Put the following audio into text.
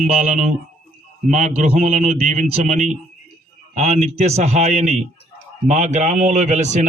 కుటుంబాలను, మా గృహములను దీవించమని ఆ నిత్య సహాయని మా గ్రామంలో వెలసిన.